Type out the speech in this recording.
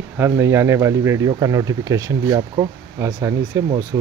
हर नई आने वाली वीडियो का नोटिफिकेशन भी आपको आसानी से मौसूल।